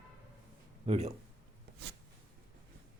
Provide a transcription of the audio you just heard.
Video.